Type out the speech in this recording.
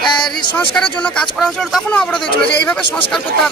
সংস্কারের জন্য কাজ করা হয়েছিল, তখনও অবরোধ হয়েছিল যে এইভাবে সংস্কার করতে হবে।